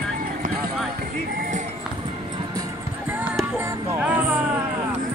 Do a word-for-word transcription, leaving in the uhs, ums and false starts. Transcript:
Brava!